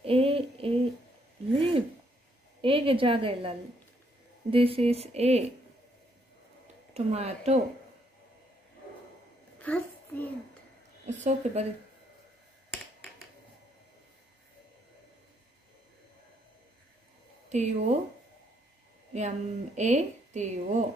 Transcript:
A A leave. ಎಗೆ ಜಾಗ ಇಲ್ಲ ಅಲ್ಲಿ. This is a tomato. It's okay, ಬರಿ. TOMATO.